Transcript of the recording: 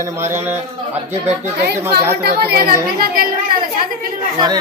మరి అని అర్జీ పెట్టి పెట్టి మా గ్యాస్ వచ్చిపోయింది. మరి.